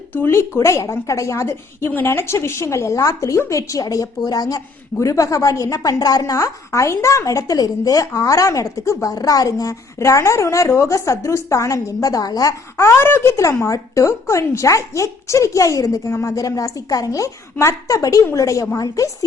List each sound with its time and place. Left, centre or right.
0.1 s a woman's voice: left
4.9 s a woman's voice: left